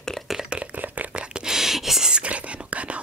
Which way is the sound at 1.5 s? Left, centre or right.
Centre.